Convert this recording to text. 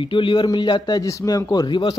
PTO liver मिल जाता है, जिसमें हमको रिवर्स।